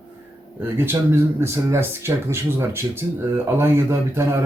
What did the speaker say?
Geçen bizim mesela lastikçi arkadaşımız var Çetin. Alanya'da bir tane